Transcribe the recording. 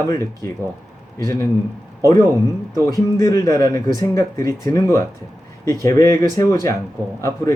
느끼고 이제는 어려움 또 힘들다라는 그 생각들이 드는 것 같아요. 이 계획을 세우지 않고 앞으로의